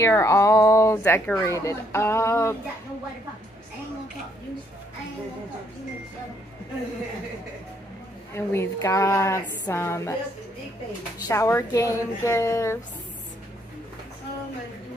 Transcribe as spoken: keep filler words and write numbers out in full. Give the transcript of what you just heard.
We are all decorated up. And we've got some shower game gifts.